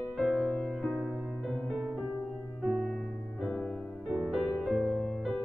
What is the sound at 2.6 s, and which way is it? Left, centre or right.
Music, centre.